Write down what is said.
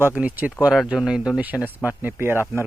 নিশ্চিত করার জন্য ইন্দোনেশিয়ান স্মার্ট নেপিয়ার আপনার।